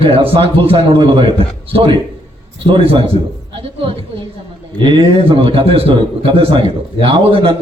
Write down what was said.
Song, full song ನೋಡಿದ್ರೆ ಗೊತ್ತಾಗುತ್ತೆ. Story story songs ಇದು. ಅದಕ್ಕೂ ಅದಕ್ಕೂ ಏನ್ ಸಂಬಂಧ ಇದೆ? ಏನ್ ಸಂಬಂಧ? ಕತೆ, ಸ್ಟೋರಿ, ಕತೆ ಸಾಂಗ್ ಇದು. ಯಾವುದೇ ನನ್ನ.